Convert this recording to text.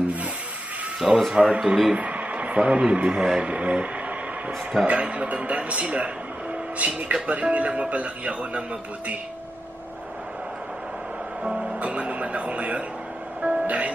It's always hard to leave family behind. It's tough. Kahit matanda na sila, sinikap pa rin nilang mapalaki ako ng mabuti. Kung ano man ako ngayon, dahil